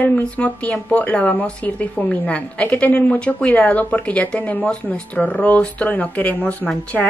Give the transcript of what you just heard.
Al mismo tiempo la vamos a ir difuminando. Hay que tener mucho cuidado porque ya tenemos nuestro rostro y no queremos manchar.